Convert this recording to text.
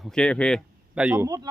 โอเค โอเค ได้อยู่ สมมุติ